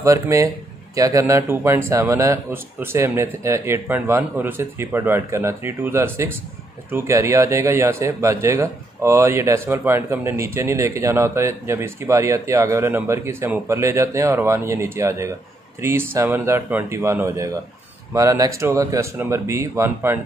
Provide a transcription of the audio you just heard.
Work में क्या करना है, 2.7 है, उसे हमने 8.1 और उसे 3 पर डिवाइड करना है। 3 2 ज़ार 6, 2 कैरी आ जाएगा, यहाँ से बच जाएगा। और ये डेसिमल पॉइंट को हमने नीचे नहीं लेके जाना होता है, जब इसकी बारी आती है आगे वाले नंबर की, इसे हम ऊपर ले जाते हैं और 1 ये नीचे आ जाएगा। 3 7 ज़ार 21 हो जाएगा। हमारा नेक्स्ट होगा question number B, 1.